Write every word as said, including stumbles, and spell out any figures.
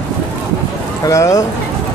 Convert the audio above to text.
Hello.